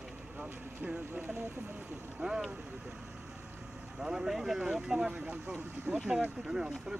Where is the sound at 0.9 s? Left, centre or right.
Right.